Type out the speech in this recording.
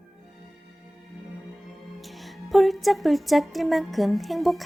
폴짝폴짝 뛸 만큼 행복한.